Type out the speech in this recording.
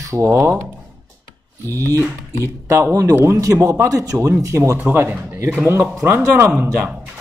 주어, 이, 있다, on. 근데 on 뒤에 뭐가 빠졌죠. on 뒤에 뭐가 들어가야 되는데. 이렇게 뭔가 불완전한 문장.